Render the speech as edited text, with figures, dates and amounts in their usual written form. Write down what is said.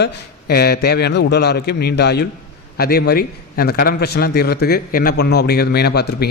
தேவையானது உடல் ஆரோக்கியம், நீண்ட ஆயுள். அதே மாதிரி அந்த கடன் பிரச்சனைலாம் தீர்றதுக்கு என்ன பண்ணும் அப்படிங்கிறது மெயினாக பார்த்துருப்பீங்க.